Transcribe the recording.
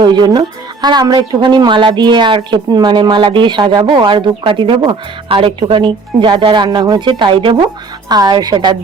ওই জন্য। আর আমরা একটুখানি মালা দিয়ে আর মানে মালা দিয়ে সাজাবো আর ধূপকাঠি দেবো, আর একটুখানি যা যা রান্না হয়েছে তাই দেবো, আর সেটা।